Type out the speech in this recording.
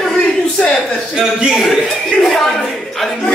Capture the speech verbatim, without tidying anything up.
You said that shit again. I didn't.